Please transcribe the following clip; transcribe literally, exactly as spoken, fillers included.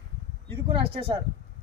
ಇದಕ್ಕೂ ಅಷ್ಟೇ ಸರ್.